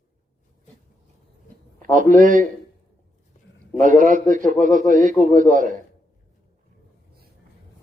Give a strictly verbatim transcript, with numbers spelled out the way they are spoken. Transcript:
आपले नगराध्यक्ष पदाचा एक उमेदवार आहे.